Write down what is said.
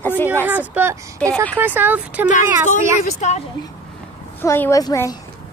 I think that's house, but if I cross over to my house, Go in Ruby's garden. Are you with me?